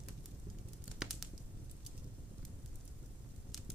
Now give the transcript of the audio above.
(no speech)